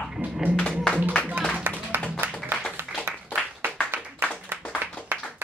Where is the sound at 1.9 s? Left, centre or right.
Right.